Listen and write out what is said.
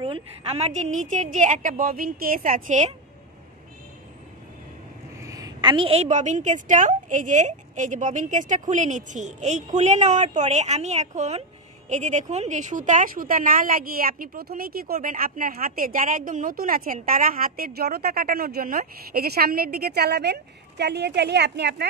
আমার যে নিচের যে একটা ববিন কেস আছে, আমি এই ববিন কেসটাও এই যে ববিন কেসটা খুলে নিচ্ছি। এই খুলে নেওয়ার পরে আমি এখন এই যে দেখুন যে সুতা না লাগিয়ে আপনি প্রথমেই কি করবেন, আপনার হাতে, যারা একদম নতুন আছেন তারা হাতের জড়তা কাটানোর জন্য এই যে সামনের দিকে চালাবেন, চালিয়ে চালিয়ে আপনি আপনার